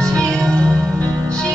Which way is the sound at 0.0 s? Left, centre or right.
Centre.